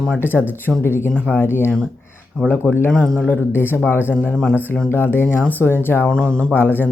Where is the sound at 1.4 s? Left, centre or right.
Left.